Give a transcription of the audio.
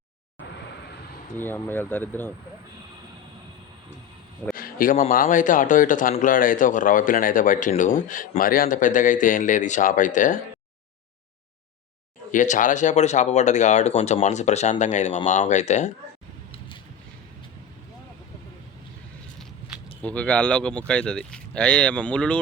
ఈ అమ్మాయి దరిద్రం. ఇక మా మామ అయితే అటో ఇటో తణుకులాడైతే ఒక రవ్వ పిల్లని అయితే పట్టిండు. మరీ అంత పెద్దగా అయితే ఏం లేదు ఈ షాప్ అయితే. ఇక చాలాసేపటి చేప పడ్డది కాబట్టి కొంచెం మనసు ప్రశాంతంగా అయింది మా మామకైతే. ముక్కకి అల్ల ఒక ముక్క అవుతుంది. అయ్యే ముళ్ళు.